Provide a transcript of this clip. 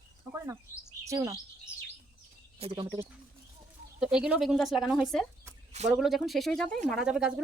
ও করে না, চিউ না। এই যে টমেটো গাছ। তো এগুলো বেগুন গাছ লাগানো হয়েছে। বড়গুলো যখন শেষ হয়ে যাবে, মারা যাবে গাছগুলো।